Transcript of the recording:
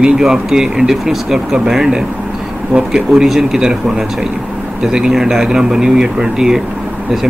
यानी जो आपके इंडिफरेंस कर्व का बैंड है वो आपके ओरिजिन की तरफ होना चाहिए। जैसे कि यहाँ डायग्राम बनी हुई है 28, जैसे।